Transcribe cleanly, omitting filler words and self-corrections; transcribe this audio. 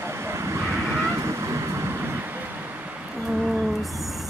Oh,